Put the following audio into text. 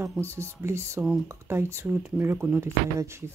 Moses Bliss song titled Miracle No Dey Tire Jesus.